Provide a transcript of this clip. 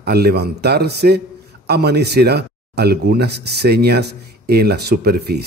Al levantarse, amanecerá algunas señas en la superficie.